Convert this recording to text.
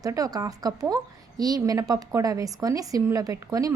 ఒక half cup ఈ మినపప్పు కూడా వేసుకొని సిమ్లో పెట్టుకొని.